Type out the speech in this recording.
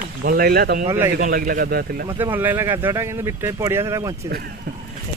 ଭଲ ଲାଗିଲା ତମକୁ? କେମିତି କଣ ଲାଗିଲା ଗାଧୁଆ ଥିଲା? ମତେ ଭଲ ଲାଗିଲା ଗାଧୁଆଟା, କିନ୍ତୁ ବିଟୁ ପଡ଼ିଆ ସେଟା ବଞ୍ଚିଦେଲି।